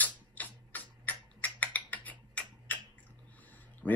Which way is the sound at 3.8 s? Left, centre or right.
Centre.